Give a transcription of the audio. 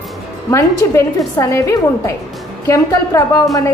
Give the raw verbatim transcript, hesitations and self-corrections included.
మంచి బెనిఫిట్స్ అనేవి ఉంటాయి. కెమికల్ ప్రభావం అనేది.